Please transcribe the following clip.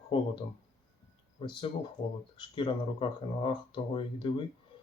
Холодом. Ось це був холод. Шкіра на руках і ногах того й диви.